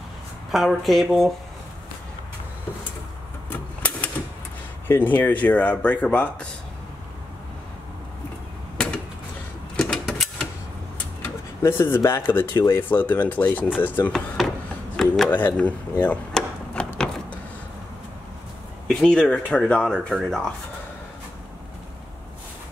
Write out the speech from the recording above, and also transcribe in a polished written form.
Power cable. Here and here is your breaker box. This is the back of the two-way float, the ventilation system. So you can go ahead and, you can either turn it on or turn it off.